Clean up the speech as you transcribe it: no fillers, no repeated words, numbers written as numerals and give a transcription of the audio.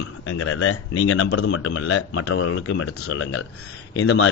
ங்கிறத நீங்கள் நம்புறது மட்டுமல்ல, மற்றவர்களுக்கும் எடுத்து சொல்லுங்கள். இந்த மாதிரி.